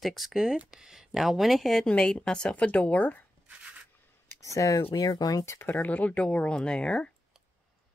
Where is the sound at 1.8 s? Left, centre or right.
Left.